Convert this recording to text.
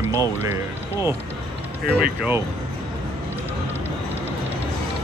Moly. Oh, here we go.